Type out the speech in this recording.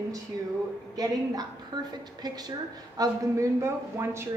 Into getting that perfect picture of the moonboat once you're